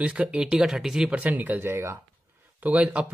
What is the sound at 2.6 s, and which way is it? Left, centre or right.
Speech, right.